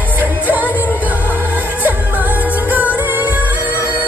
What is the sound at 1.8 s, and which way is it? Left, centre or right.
Music, right.